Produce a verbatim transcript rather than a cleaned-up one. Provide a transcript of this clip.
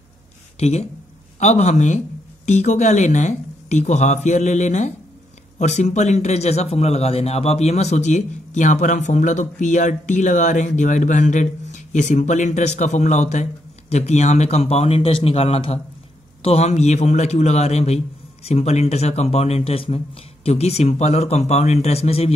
ठीक है। अब हमें टी को क्या लेना है, टी को हाफ ईयर ले लेना है और सिंपल इंटरेस्ट जैसा फॉर्मूला लगा देना है। अब आप ये मत सोचिए कि यहाँ पर हम फॉर्मूला तो P R T लगा रहे हैं divide by hundred, ये सिंपल इंटरेस्ट का फॉर्मूला होता है, जबकि यहाँ हमें कंपाउंड इंटरेस्ट निकालना था। तो हम ये फॉर्मूला क्यों लगा रहे हैं भाई सिंपल इंटरेस्ट का कंपाउंड इंटरेस्ट में, क्योंकि सिंपल और कंपाउंड इंटरेस्ट में सिर्फ।